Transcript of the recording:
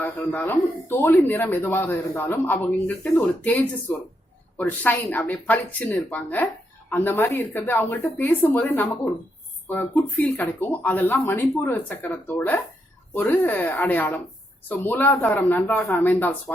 இருந்தாலும், தோலின் நிறம் எதுவாக இருந்தாலும் அவங்கள்ட்ட இருந்து ஒரு தேஜஸ் வரும், ஒரு ஷைன், அப்படியே பளிச்சுன்னு இருப்பாங்க. அந்த மாதிரி இருக்கிறது அவங்கள்ட்ட பேசும்போதே நமக்கு ஒரு குட் ஃபீல் கிடைக்கும். அதெல்லாம் மணிப்பூர சக்கரத்தோட ஒரு அடையாளம். ஸோ மூலாதாரம் நன்றாக அமைந்தால்.